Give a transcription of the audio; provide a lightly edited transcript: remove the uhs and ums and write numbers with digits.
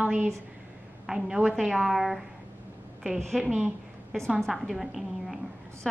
All these, I know what they are. They hit me. This one's not doing anything. So.